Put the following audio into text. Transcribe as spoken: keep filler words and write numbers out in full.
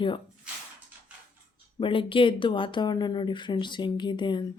ಬೆಳಗ್ಗೆ ಎದ್ದು ವಾತಾವರಣ ನೋಡಿ ಫ್ರೆಂಡ್ಸ್, ಹೆಂಗಿದೆ ಅಂತ.